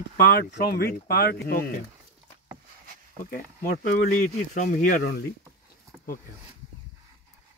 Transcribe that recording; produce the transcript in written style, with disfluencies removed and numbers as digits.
Part from which part? Okay. Okay. Most probably it is from here only. Okay.